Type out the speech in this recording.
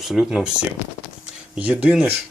Абсолютно всім. Єдине,